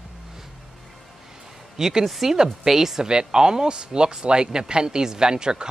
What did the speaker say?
You can see the base of it almost looks like Nepenthes ventricosa.